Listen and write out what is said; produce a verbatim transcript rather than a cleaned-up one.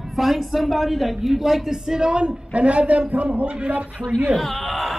Find somebody that you'd like to sit on and have them come hold it up for you.